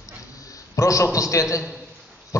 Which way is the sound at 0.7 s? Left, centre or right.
Left.